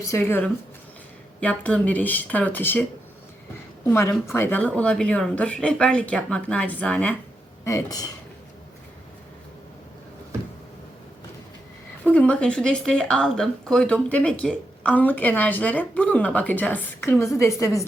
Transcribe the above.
Söylüyorum. Yaptığım bir iş, tarot işi. Umarım faydalı olabiliyorumdur. Rehberlik yapmak nacizane. Evet. Bugün bakın şu desteği aldım, koydum. Demek ki anlık enerjilere bununla bakacağız. Kırmızı destemizle.